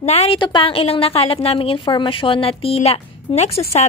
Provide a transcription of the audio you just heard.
Narito pa ang ilang nakalap naming informasyon na tila nagsasabi.